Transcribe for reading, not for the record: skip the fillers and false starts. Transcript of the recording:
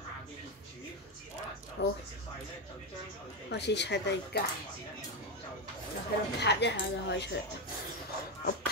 好，開始砌第二格，就喺度拍一下就可以出嚟。我。